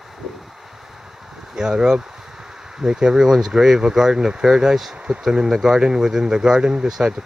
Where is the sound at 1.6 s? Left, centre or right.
Centre.